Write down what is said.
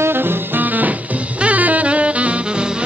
(no speech)